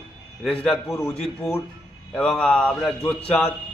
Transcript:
রেজরাতপুর, উজিরপুর এবং আপনার জোতচাঁদ।